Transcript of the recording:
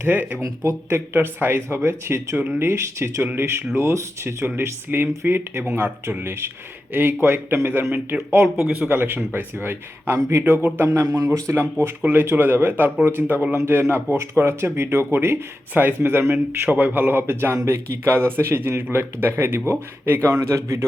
এবং প্রত্যেকটার সাইজ হবে 46, 46 loose, 46 slim fit এবং 48। এই কয়েকটা মেজারমেন্টের অল্প কিছু কালেকশন পাইছি ভাই। আমি ভিডিও করতাম না, আমি মনে করছিলাম পোস্ট করলেই চলে যাবে, তারপরে চিন্তা করলাম যে না, পোস্ট করাচ্ছে ভিডিও করি, সাইজ মেজারমেন্ট সবাই ভালোভাবে জানবে কি কাজ আছে, সেই জিনিসগুলো একটু দেখাই দিব, এই কারণে জাস্ট ভিডিও।